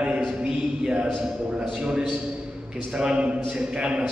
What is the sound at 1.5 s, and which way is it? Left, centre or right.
A man's voice, centre.